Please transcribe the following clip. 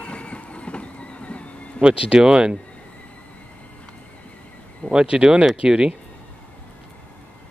What you doing? What you doing there, cutie?